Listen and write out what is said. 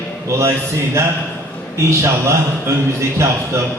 Dolayısıyla inşallah önümüzdeki hafta.